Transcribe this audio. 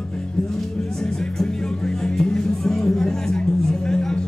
Baby, such a pretty, beautiful rising.